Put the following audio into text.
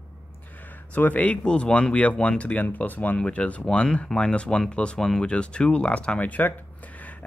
So if a equals 1, we have 1 to the n plus 1, which is 1, minus 1 plus 1, which is 2, last time I checked.